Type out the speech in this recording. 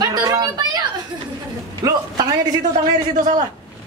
Pak, turun yuk, Pak, yuk. Lu tangannya di situ salah.